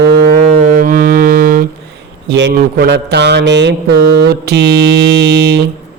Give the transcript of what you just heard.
ஓம் என் குணத்தானே போற்றி.